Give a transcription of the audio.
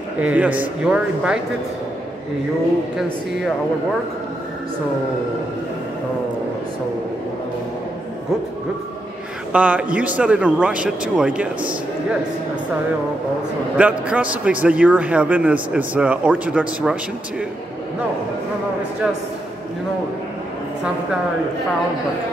Yes. You are invited. You can see our work. So good, good. You studied in Russia too, I guess. Yes, I studied also in Russia. That crucifix that you're having is Orthodox Russian too? No, no, no. It's just, you know, something I found, but.